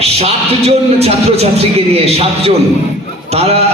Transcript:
7 জন ছাত্রছাত্রীকে নিয়ে, 7 জন, তারা।